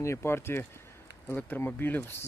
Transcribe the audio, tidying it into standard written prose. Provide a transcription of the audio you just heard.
Партії електромобілів.